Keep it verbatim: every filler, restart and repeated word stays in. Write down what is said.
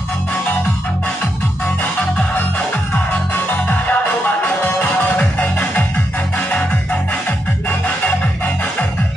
(no speech)